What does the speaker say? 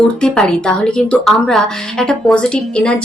করতে পারি, তাহলে কিন্তু আমরা একটা পজিটিভ এনার্জি।